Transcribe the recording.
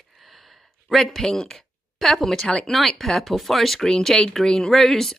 red pink, purple metallic, night purple, forest green, jade green, rose